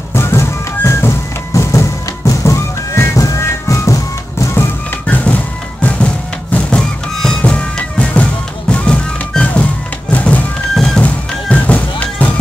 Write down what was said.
(no speech)